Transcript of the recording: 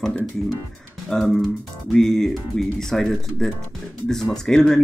Front-end team, we decided that this is not scalable.